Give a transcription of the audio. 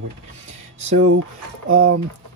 So.